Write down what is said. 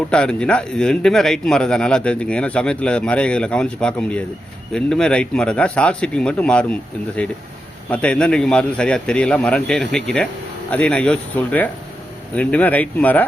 அவுட்டாக இருந்துச்சுன்னா இது ரெண்டுமே ரைட் மரம் தான், நல்லா தெரிஞ்சுக்கங்க. ஏன்னா சமயத்தில் மறைகளை கவனித்து பார்க்க முடியாது. ரெண்டுமே ரைட் மரம் தான். ஷார்ட் சிட்டிங் மட்டும் மாறும் இந்த சைடு. மற்ற எந்த அன்றைக்கு மாறுதுன்னு சரியாக தெரியல, மறந்துட்டே நினைக்கிறேன். அதே நான் யோசிச்சு சொல்கிறேன். ரெண்டுமே ரைட் மரம்.